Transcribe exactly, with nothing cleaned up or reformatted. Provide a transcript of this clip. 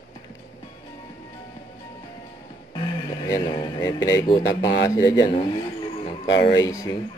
Ayan o. Ayan, pinaikutan pa nga sila dyan, oh, ng car racing.